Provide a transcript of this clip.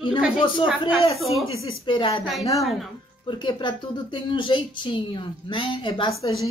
E não vou sofrer assim desesperada, não, porque para tudo tem um jeitinho, né? Basta a gente.